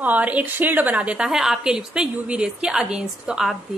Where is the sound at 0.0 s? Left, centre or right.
Right.